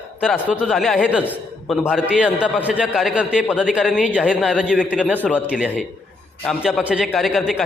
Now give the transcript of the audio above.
तर अस्वस्थ झाले आहेतच, पण भारतीय जनता पक्षाच्या कार्यकर्ते, पदाधिकाऱ्यांनी जाहीर नाराजी व्यक्त करण्यास सुरुवात केली आहे. आमच्या पक्षाचे कार्यकर्ते काही.